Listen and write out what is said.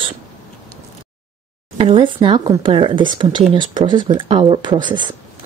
And let's now compare this spontaneous process with our process.